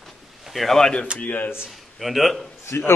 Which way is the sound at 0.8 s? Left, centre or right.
Centre.